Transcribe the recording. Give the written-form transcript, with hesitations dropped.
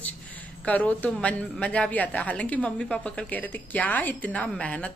करो तो मन मजा भी आता है। हालांकि मम्मी पापा कल कह रहे थे क्या इतना मेहनत।